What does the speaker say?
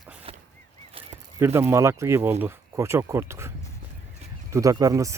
Birden malaklı gibi oldu. Çok korktuk. Dudaklarında.